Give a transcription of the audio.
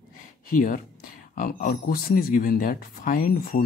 Here our question is given that find